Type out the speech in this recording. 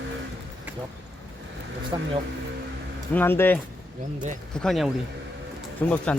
역삼역. 응, 안 돼. 연대. 북한이야, 우리. 돈 박수 안.